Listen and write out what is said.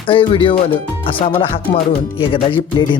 अय व्हिडिओवालं, असं आम्हाला हाक मारून एकदाची प्लेट.